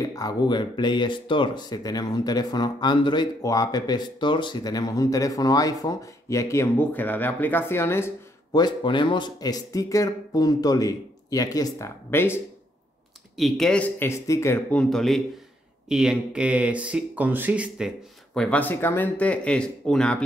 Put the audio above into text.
A Google Play Store si tenemos un teléfono Android o a App Store si tenemos un teléfono iPhone, y aquí en búsqueda de aplicaciones pues ponemos sticker.ly y aquí está, ¿veis? ¿Y qué es sticker.ly y en qué consiste? Pues básicamente es una